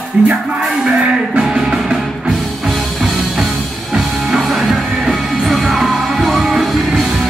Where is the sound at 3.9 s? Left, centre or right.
Centre.